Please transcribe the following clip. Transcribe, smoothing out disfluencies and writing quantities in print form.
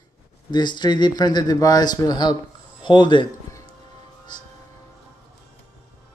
This 3D printed device will help hold it.